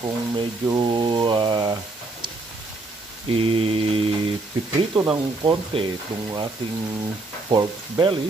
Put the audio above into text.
Kung medyo ipiprito ng konti itong ating pork belly.